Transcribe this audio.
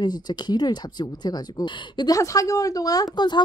진짜 길을 잡지 못해가지고 근데 한 4개월 동안 사건.